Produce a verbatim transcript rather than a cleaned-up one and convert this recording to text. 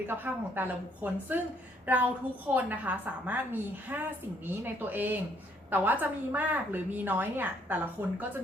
กภาพของแต่ละบุคคล ซึ่งเราทุกคนนะคะสามารถมี ห้า สิ่งนี้ในตัวเอง แต่ว่าจะมีมากหรือมีน้อยเนี่ย แต่ละคนก็จะ